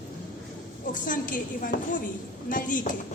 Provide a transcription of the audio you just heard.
Оксанки Іванковій на ліки.